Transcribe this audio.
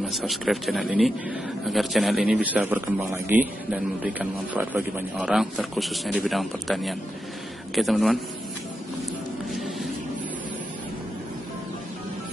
Subscribe channel ini agar channel ini bisa berkembang lagi dan memberikan manfaat bagi banyak orang, terkhususnya di bidang pertanian. Oke teman-teman.